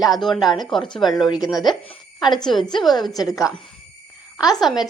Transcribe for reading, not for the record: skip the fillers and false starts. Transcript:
അതുകൊണ്ടാണ് കുറച്ച് വെള്ളം ഒഴിക്കുന്നത്. അടച്ചു വെച്ച് വേവിച്ചെടുക്കാം. ആ സമയത്ത്.